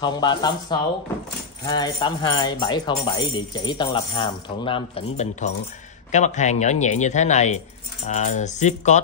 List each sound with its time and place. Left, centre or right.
0.0 s speech: centre